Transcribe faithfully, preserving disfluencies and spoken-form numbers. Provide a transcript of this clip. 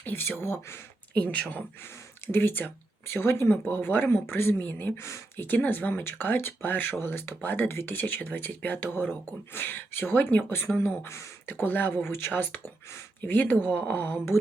І всього іншого. Дивіться, сьогодні ми поговоримо про зміни, які нас з вами чекають з першого листопада дві тисячі двадцять п'ятого року. Сьогодні основну таку левову частку відео.